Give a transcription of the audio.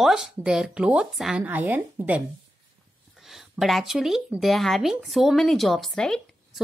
Wash their clothes and iron them. But actually they are having so many jobs, right? So